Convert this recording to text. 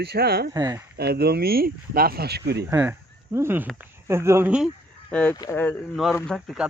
সরিষা হ্যাঁ। জমি না চাষ করে। হ্যাঁ। জমি নরম থাকতে।